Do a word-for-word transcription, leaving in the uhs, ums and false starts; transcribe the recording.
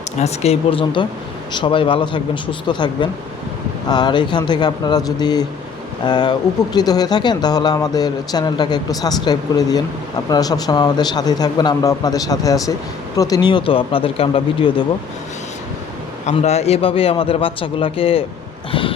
আজকে এই পর্যন্ত। সবাই ভালো থাকবেন, সুস্থ থাকবেন। আর এইখান থেকে আপনারা যদি উপকৃত হয়ে থাকেন তাহলে আমাদের চ্যানেলটাকে একটু সাবস্ক্রাইব করে দিয়েন। আপনারা সবসময় আমাদের সাথেই থাকবেন, আমরা আপনাদের সাথে আছি। প্রতিনিয়ত আপনাদেরকে আমরা ভিডিও দেব। আমরা এভাবেই আমাদের বাচ্চাগুলাকে।